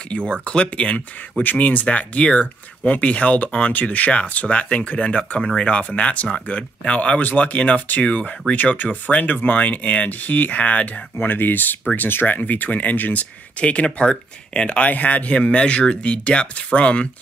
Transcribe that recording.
Your clip in, which means that gear won't be held onto the shaft. So that thing could end up coming right off, and that's not good. Now, I was lucky enough to reach out to a friend of mine, and he had one of these Briggs & Stratton V-twin engines taken apart, and I had him measure the depth from